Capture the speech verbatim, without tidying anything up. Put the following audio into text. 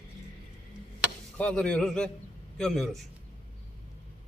Kaldırıyoruz ve gömüyoruz.